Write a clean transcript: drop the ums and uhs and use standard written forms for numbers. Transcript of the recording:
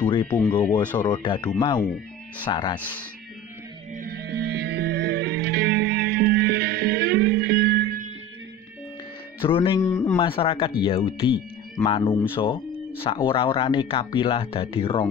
Punggawa Saradadu mau saras. Jroning masyarakat Yahudi, manungsa saora-orane kapilah dadi rong.